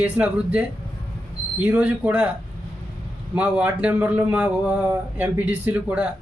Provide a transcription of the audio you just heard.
చేసిన అభివృద్ధే ఈరోజు కూడా మా వార్డు మెంబర్లు, మా ఎంపీటీసీలు కూడా.